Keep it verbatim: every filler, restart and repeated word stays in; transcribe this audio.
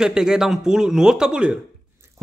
Vai pegar e dar um pulo no outro tabuleiro.